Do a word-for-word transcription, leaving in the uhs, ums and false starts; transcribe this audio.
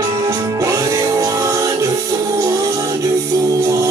What a wonderful, wonderful,